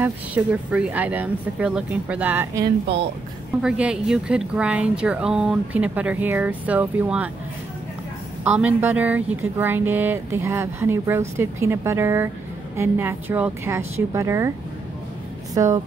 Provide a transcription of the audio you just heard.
Have sugar-free items if you're looking for that in bulk. Don't forget, you could grind your own peanut butter here. So if you want almond butter, you could grind it. They have honey roasted peanut butter and natural cashew butter. So